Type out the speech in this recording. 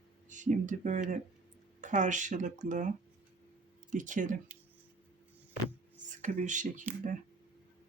Şimdi böyle karşılıklı dikelim. Sıkı bir şekilde.